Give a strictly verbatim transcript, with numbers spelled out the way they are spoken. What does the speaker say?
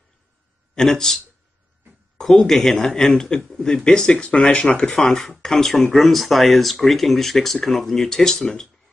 And it's called Gehenna, and the best explanation I could find comes from Grimsthayer's Greek-English Lexicon of the New Testament.